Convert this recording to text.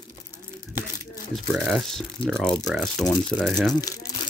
Is brass. They're all brass, the ones that I have.